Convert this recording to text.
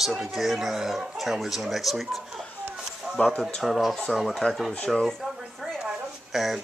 Up again, can't wait till next week. About to turn off some Attack of the Show and